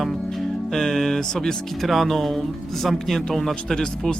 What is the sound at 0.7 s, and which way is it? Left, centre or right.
Music, centre.